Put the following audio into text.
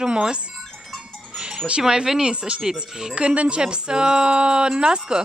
Frumos. Și mai veni, să știți. Când încep să nască?